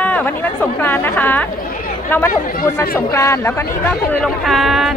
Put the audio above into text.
วันนี้วันสงกรานต์นะคะ เรามาทำบุญวันสงกรานต์แล้วก็นี่ก็คือโรงทาน